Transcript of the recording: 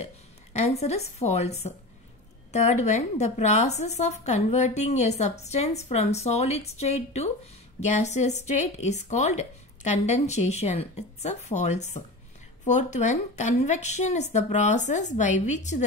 Answer is false. Third one, the process of converting a substance from solid state to gaseous state is called condensation. It's a false. Fourth one, convection is the process by which the